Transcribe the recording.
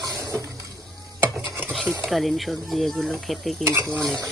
শীতকালীন সবজি এগুলো খেতে কিন্তু অনেকটা।